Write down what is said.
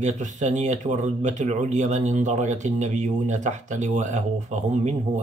الثانية والرتبة العليا من اندرجت النبيون تحت لواءه فهم منه.